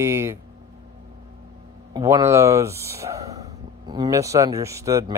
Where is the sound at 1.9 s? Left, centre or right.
Centre.